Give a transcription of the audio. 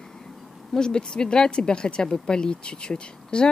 Может быть, с ведра тебя хотя бы полить чуть-чуть.